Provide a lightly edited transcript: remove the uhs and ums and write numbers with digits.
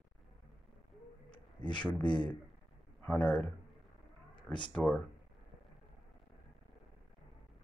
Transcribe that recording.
He should be honored, restored.